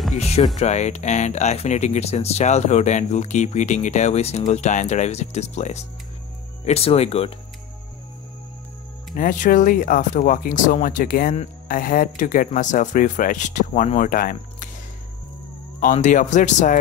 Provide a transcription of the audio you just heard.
You should try it, and I've been eating it since childhood and will keep eating it every single time that I visit this place. It's really good. Naturally, after walking so much again, I had to get myself refreshed one more time. On the opposite side